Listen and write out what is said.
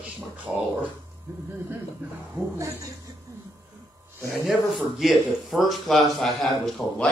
My collar. But I never forget the first class I had was called Life.